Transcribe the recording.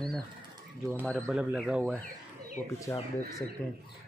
ना जो हमारा बल्ब लगा हुआ है वो पीछे आप देख सकते हैं।